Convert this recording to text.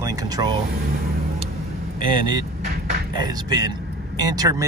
Control, and it has been intermittent.